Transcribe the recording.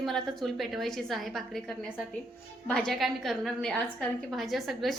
मला आता चूल पेटवायचीच आहे भाकरी करण्यासाठी. भाज्या काय मी करणार नाही आज, कारण की भाज्या सगळं.